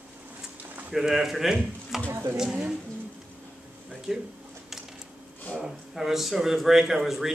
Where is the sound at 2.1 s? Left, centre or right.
Right.